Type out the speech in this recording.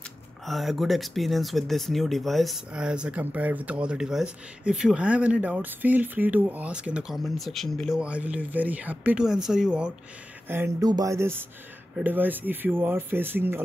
A good experience with this new device as I compared with all the device. If you have any doubts, feel free to ask in the comment section below. I will be very happy to answer you out. And do buy this device if you are facing a